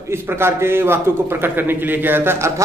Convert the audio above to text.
इस प्रकार के वाक्यों को प्रकट करने के लिए किया जाता है। अर्थात।